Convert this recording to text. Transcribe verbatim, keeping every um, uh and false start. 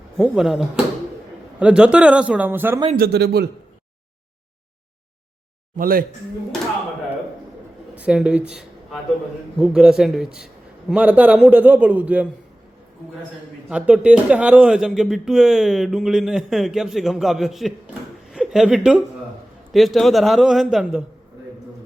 હું બનાવવાનો? એટલે જતો રે રસોડામાં, શરમાઈને જતો રે, બોલ. મળે સેન્ડવિચ, ઘૂઘરા સેન્ડવિચ. મારે તારા મોઢે તો પડવું હતું એમ. આ તો ટેસ્ટ સારો હોય, જેમ કે બિટ્ટુ એ ડુંગળીને કેપ્સિકમ કાપ્યો છે. હે બિટ્ટુ, ટેસ્ટ હવે તાર સારો હોય ને તાન તો.